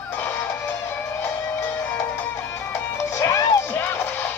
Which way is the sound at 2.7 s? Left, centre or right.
Left.